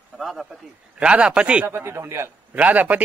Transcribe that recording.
Radhapati. Radhapati. Dhoundiyal. Radhapati.